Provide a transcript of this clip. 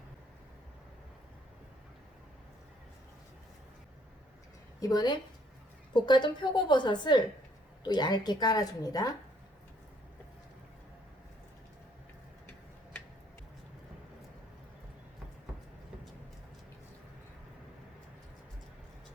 이번에 볶아둔 표고버섯을 또 얇게 깔아줍니다.